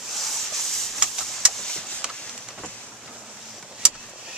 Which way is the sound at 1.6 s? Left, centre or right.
Centre.